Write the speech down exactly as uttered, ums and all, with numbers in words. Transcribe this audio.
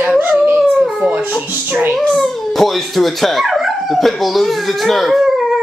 She makes before she strikes. Poised to attack, the pit bull loses its nerve.